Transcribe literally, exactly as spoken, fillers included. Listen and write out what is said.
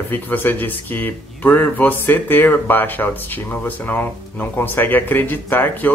Eu vi que você disse que por você ter baixa autoestima, você não, não consegue acreditar que